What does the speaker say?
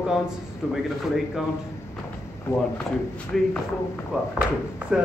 Counts to make it a full 8 count. 1, 2, 3, 4, 5, 6, 7.